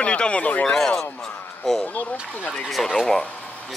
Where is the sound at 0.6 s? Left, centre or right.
Centre.